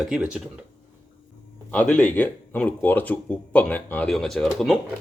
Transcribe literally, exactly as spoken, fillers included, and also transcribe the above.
ആക്കി വെച്ചിട്ടുണ്ട്. അതിലേക്ക് നമ്മൾ കുറച്ച് ഉപ്പങ്ങ് ആദ്യം അങ്ങ് ചേർക്കുന്നു.